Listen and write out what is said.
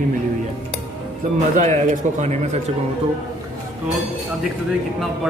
मिली हुई है। मतलब मज़ा आएगा इसको खाने में, सच कहूँ तो। तो आप देखते थे कितना बड़ा।